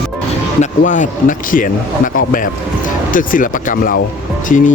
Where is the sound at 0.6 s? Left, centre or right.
Left.